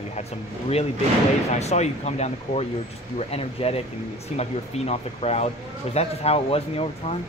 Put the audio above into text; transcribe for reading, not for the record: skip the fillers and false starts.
You had some really big plays, and I saw you come down the court. You were energetic, and it seemed like you were feeding off the crowd. Was that just how it was in the overtime?